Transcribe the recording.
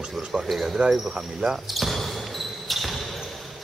Στην προσπάθεια για drive, χαμηλά.